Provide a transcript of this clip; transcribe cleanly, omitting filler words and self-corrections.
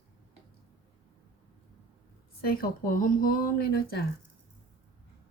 ใส่ข้าวคั่วหอมๆเลยเนาะจ้ะ